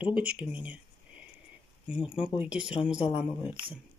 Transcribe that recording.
Трубочки у меня. Вот, но кое-где все равно заламываются.